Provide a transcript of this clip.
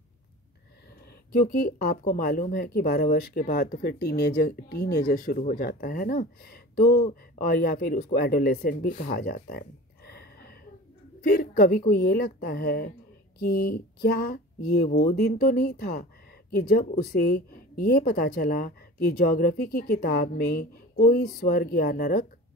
क्योंकि आपको मालूम है कि 12 वर्ष के बाद तो फिर टीनेजर शुरू हो जाता है ना, तो और या फिर उसको एडोलेसेंट भी कहा जाता है। फिर कवि को ये लगता है कि क्या ये वो दिन तो नहीं था कि जब उसे ये पता चला कि ज्योग्राफी की किताब में कोई स्वर्ग या नरक।